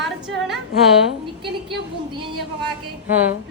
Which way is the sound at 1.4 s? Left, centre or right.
Centre.